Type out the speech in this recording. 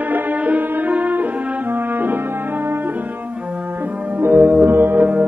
(no speech)